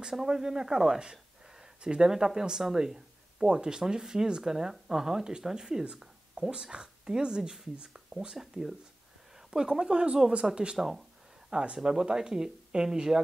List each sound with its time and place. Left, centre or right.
0.1 s speech: centre
1.1 s a sound: centre
1.8 s speech: right
10.8 s speech: centre
11.6 s speech: right